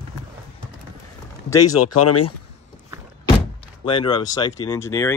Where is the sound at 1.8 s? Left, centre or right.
Left.